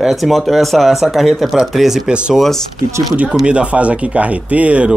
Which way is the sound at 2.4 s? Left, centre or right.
Centre.